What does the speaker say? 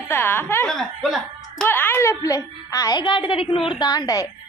ಆಯ್ಲೆಪ್ಲೆ ಆಯ್ ಗಾಡಿ ತಡಿಕ್ 100 ದಾಂಡೆ.